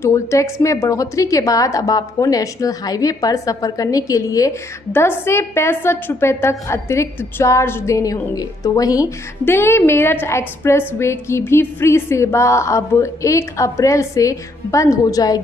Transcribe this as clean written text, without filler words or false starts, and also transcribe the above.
Toll tax में बढ़ोतरी के बाद अब आपको नेशनल हाईवे पर सफर करने के लिए 10 से 65 रुपए तक अतिरिक्त चार्ज देने होंगे। तो वहीं दिल्ली मेरठ एक्सप्रेस वे की भी फ्री सेवा अब 1 अप्रैल से बंद हो जाएगी।